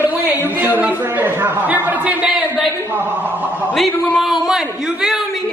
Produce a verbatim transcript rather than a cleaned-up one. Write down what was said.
The win, you feel me? Here for the ten bands, baby. Leaving with my own money, you feel me?